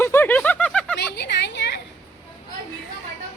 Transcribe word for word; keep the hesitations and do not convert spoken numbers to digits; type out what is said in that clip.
मेहंदी नाही आहे.